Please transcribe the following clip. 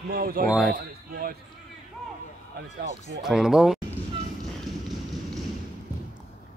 Miles over Wide. And it's wide. And it's out for Corner ball.